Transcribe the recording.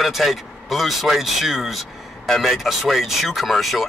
Going to take blue suede shoes and make a suede shoe commercial.